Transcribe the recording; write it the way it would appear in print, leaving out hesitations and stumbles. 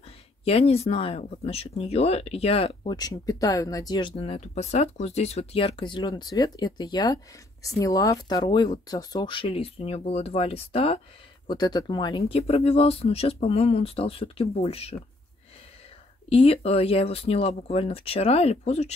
Я не знаю вот насчет нее. Я очень питаю надежды на эту посадку. Вот здесь вот ярко-зеленый цвет. Это я сняла второй вот засохший лист. У нее было два листа. Вот этот маленький пробивался. Но сейчас, по-моему, он стал все-таки больше. И я его сняла буквально вчера или позавчера.